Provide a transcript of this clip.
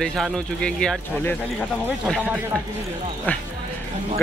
परेशान हो चुके हैं कि यार छोले गली खत्म हो गई, छोटा मार्केट आके नहीं दे रहा।